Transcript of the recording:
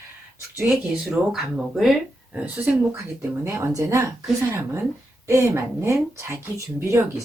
축중의 계수로 갑목을 수생목하기 때문에 언제나 그 사람은 때에 맞는 자기 준비력이